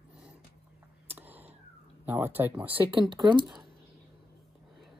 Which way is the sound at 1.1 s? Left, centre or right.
Centre.